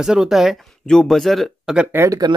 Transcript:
Buzzer होता है, जो बजर अगर ऐड करना।